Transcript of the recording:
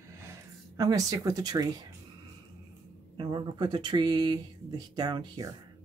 I'm going to stick with the tree. And we're going to put the tree down here.